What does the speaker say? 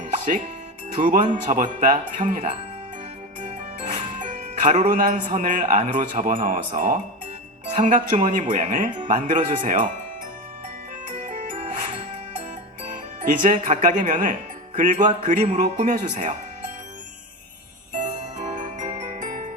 씩 두 번 접었다 펴니다. 가로로 난 선을 안으로 접어 넣어서 삼각주머니 모양을 만들어주세요. 이제 각각의 면을 글과 그림으로 꾸며주세요.